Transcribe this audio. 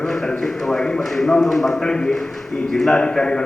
ಸಂಕ್ಷಿಪ್ತವಾಗಿ ಮತ್ತು ಇನ್ನೊಂದು ಮಕ್ಕಳಿಗೆ ಈ ಜಿಲ್ಲಾಧಿಕಾರಿಗಳು.